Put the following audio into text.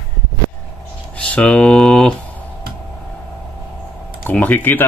So, kung makikita